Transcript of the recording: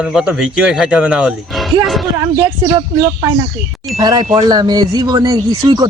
তো ভিকি হয়ে খাইতে হবে না হলে। ঠিক আছে গুরু, আমি দেখছি লোক পাই নাকি। কি ফেরাই পড়লাম, এ জীবনে কিছুই।